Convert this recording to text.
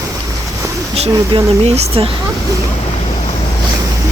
Nasze ulubione miejsce.